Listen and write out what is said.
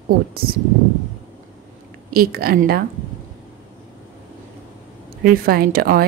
Oats, एक अंडा, refined oil.